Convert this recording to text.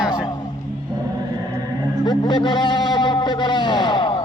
मुक्त करा, मुक्त करा.